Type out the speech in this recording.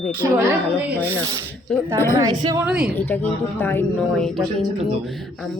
ভেতরে ভালো হয় না। তো তার মানে আইসে কোনোদিন? এটা কিন্তু তাই নয়, এটা কিন্তু।